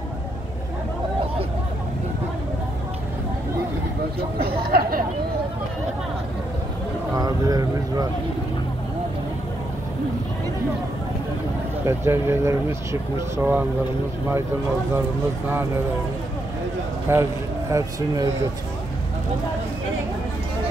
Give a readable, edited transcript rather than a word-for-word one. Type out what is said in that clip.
Abilerimiz var. Bezelyelerimiz çıkmış, soğanlarımız, maydanozlarımız, nanelerimiz, hepsi mevcut.